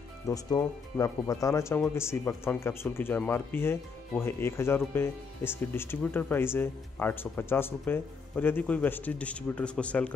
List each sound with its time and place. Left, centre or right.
0.3 s speech: centre